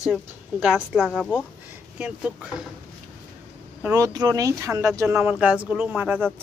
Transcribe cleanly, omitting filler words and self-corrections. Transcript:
গাছ লাগাবো, কিন্তু রৌদ্র নেই, ঠান্ডার জন্য আমার গাছগুলো মারা যাচ্ছে।